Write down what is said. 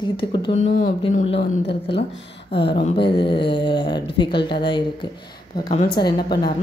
தீர்த்துக்கிட்டணும் அப்படின்னு உள்ளே வந்துடுறதுலாம் ரொம்ப இது டிஃபிகல்ட்டாக தான் இருக்குது. இப்போ கமல் சார் என்ன பண்ணாருன்னா.